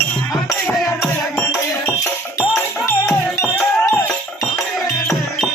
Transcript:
அம்பிகை நாயகனே.